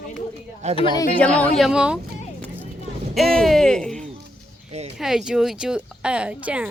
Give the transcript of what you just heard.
အဲ့ဒီ အမလေးရမုံရမုံအေးဟဲ့ကျူကျူအဲကြံ။